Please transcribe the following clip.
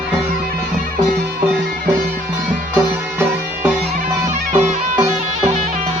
(no speech)